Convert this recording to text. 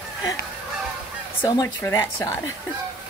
So much for that shot.